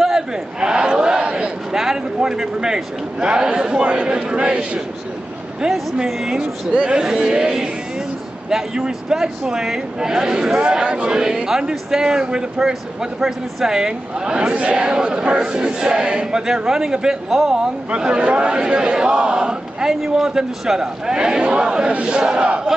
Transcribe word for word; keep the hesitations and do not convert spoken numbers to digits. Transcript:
Eleven. At eleven. That is a point of information. That is a point of information. This means This means that you respectfully, that you respectfully understand where the person, what the person is saying, understand what the person is saying, but they're running a bit long, but they're running a bit long, and you want them to shut up. And you want them to shut up.